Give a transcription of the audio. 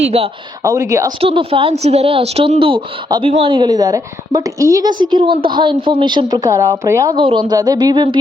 ಈಗ ಅವರಿಗೆ ಅಷ್ಟೊಂದು ಫ್ಯಾನ್ಸ್ ಇದ್ದಾರೆ, ಅಷ್ಟೊಂದು ಅಭಿಮಾನಿಗಳಿದ್ದಾರೆ. ಬಟ್ ಈಗ ಸಿಕ್ಕಿರುವಂತಹ ಇನ್ಫಾರ್ಮೇಷನ್ ಪ್ರಕಾರ ಪ್ರಯಾಗ್ ಅವರು, ಅಂದರೆ ಅದೇ BBMP.